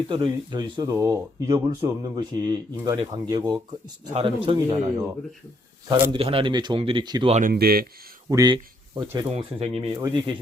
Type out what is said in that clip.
떨어져 있어도 잊어볼 수 없는 것이 인간의 관계고 사람의 정이잖아요. 예, 그렇죠. 사람들이 하나님의 종들이 기도하는데 우리 재동욱 선생님이 어디 계신.